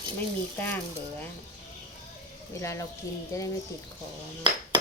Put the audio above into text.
ไม่มีก้างเหลือ เวลาเรากินจะได้ไม่ติดคอเนาะ